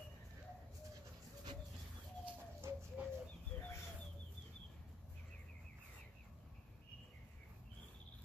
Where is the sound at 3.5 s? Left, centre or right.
Left.